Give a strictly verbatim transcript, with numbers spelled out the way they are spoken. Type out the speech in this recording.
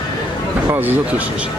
Ağzınıza turşu.